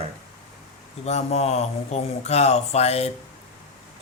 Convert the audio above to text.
ที่ว่าหม้อหุงข้าวไฟ